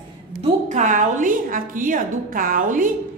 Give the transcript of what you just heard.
Do caule, aqui, ó, do caule.